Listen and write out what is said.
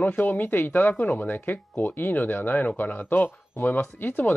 の表を見ていただくのもね、結構いいのではないのかなと思います。いつも。